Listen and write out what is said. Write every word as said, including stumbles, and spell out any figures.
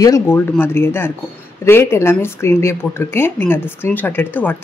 Real gold மாதிரியே தான் இருக்கும். ரேட் எல்லாமே ஸ்க்ரீன்லேயே போட்டிருக்கேன். நீங்கள் அந்த ஸ்க்ரீன்ஷாட் எடுத்து வாட்ஸ்அப்.